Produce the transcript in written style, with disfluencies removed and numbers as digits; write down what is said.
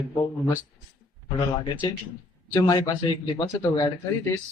બહુ મસ્ત ફોટો લાગે છે. જો મારી પાસે એક ક્લિપ હશે તો હું એડ કરી દઈશ.